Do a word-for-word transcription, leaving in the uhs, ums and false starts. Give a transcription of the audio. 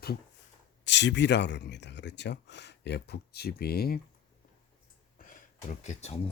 북집이라 그럽니다. 그렇죠? 예, 북집이 이렇게 정.